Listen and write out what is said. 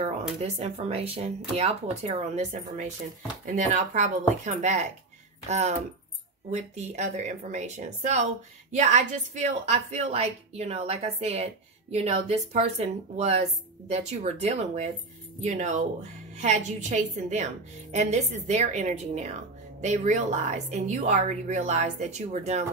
On this information. Yeah, I'll pull tarot on this information, and then I'll probably come back with the other information. So yeah, I feel like, you know, like I said, you know, this person was that you were dealing with, you know, had you chasing them, and this is their energy now. They realize, and you already realized that you were done.